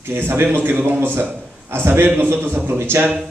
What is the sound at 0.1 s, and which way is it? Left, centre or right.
A man's voice, right.